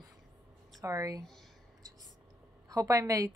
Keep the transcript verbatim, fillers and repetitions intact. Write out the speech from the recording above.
Sorry. Just hope I made.